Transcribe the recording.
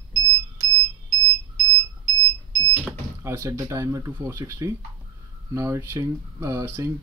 I set the timer to 460. Now it's saying